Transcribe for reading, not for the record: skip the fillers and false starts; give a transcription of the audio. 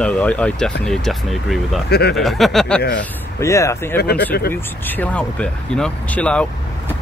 No, I definitely agree with that. Yeah. But yeah, I think everyone should, we should chill out a bit, you know? Chill out.